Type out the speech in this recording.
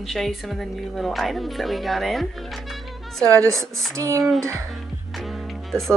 Show you some of the new little items that we got in. So I just steamed this